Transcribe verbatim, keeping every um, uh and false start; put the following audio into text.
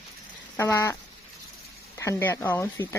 แต่ว่า ทันแดดออกสิ